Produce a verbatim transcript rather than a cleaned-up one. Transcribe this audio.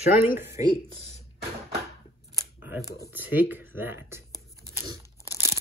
Shining Fates. I will take that.